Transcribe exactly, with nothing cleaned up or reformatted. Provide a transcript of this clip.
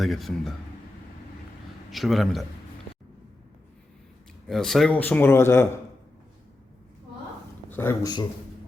되겠습니다. 출발합니다. 야, 쌀국수 먹으러 가자. 뭐? 쌀국수.